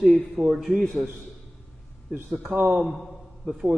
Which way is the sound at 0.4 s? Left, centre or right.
Centre.